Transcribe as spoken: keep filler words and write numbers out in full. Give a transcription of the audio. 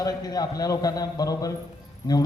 आहेत की ते आपल्या लोकांना बरोबर निवडून.